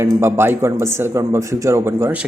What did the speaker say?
বা বাই করেন বা সেল করেন বা ফিউচার ওপেন করেন।